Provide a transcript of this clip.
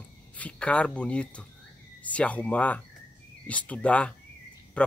Ficar bonito, se arrumar, estudar para